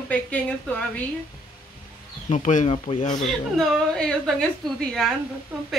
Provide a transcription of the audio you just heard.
Pequeños todavía. No pueden apoyar, ¿verdad? No, ellos están estudiando, son pequeños.